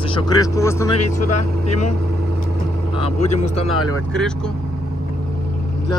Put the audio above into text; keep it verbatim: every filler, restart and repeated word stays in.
Еще крышку восстановить сюда ему. Будем устанавливать крышку для